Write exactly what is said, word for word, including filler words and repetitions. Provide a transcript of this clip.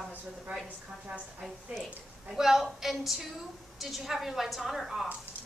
Is with the brightness contrast, I think. I Well, and two, did you have your lights on or off?